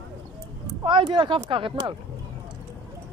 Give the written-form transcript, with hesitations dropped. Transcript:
وعادي راك في كاغيط مالك.